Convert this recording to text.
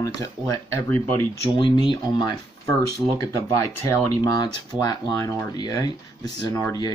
Wanted to let everybody join me on my first look at the Vitality Mods Flatline RDA. This is an RDA